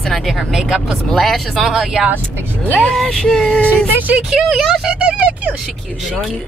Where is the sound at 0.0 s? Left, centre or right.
Centre.